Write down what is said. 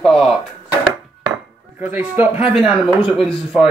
Park. Because they stopped having animals at Windsor Safari.